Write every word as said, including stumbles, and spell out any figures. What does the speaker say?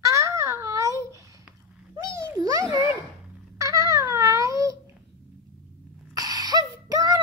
I, me, Leonard, I have got.